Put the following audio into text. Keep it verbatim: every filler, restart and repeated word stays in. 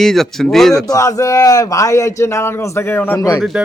দিয়ে যাচ্ছেন, দিয়ে গরু তো যাচ্ছেন। আছে ভাই, আছে নারায়ণগঞ্জ থেকে, ওনার গরু কোন ভাই? দিতে।